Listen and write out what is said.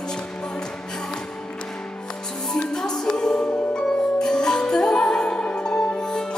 So viel passiert, gelacht, geweint.